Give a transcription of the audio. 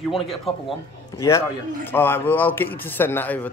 You want to get a proper one? Yeah. I'll show you. All right, well, I'll get you to send that over.